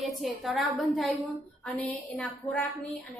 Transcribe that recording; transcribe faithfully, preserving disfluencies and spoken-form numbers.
છે તળાવ બંધાવ્યું અને એના ખોરાકની અને